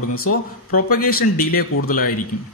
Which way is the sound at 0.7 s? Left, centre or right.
Left.